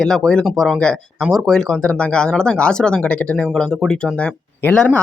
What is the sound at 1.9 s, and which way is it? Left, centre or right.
Speech, left.